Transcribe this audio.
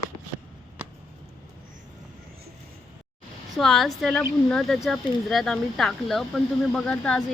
So आज त्याला पुन्हा त्याच्या पिंजऱ्यात आम्ही टाकलं, पण तुम्ही बघा तर आज.